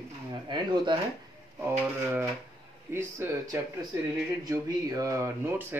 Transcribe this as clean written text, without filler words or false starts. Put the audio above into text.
And होता है। और इस चैप्टर से रिलेटेड जो भी नोट्स है।